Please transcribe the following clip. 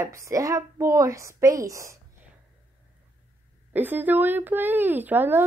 They have more space. This is the way you play. I love.